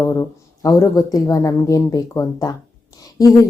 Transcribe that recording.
ಅವರು ಗೊತ್ತಿಲ್ವಾ ನಮಗೇನು ಬೇಕು ಅಂತ? ಈಗ.